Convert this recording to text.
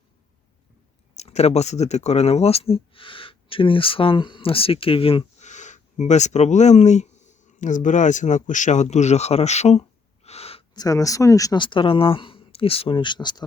Треба садити кореневласний Чингісхан, наскільки він безпроблемний, збирається на кущах дуже хорошо. Це не сонячна сторона і сонячна сторона.